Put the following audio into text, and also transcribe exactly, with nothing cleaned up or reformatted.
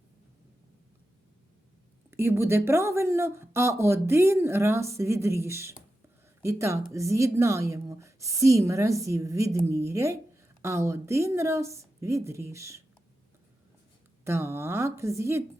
І буде правильно, а один раз відріж. І так, з'єднаємо сім разів відміряй, а один раз відріж. Так, з'єд...